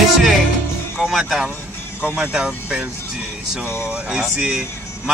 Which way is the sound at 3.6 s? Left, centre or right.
Left.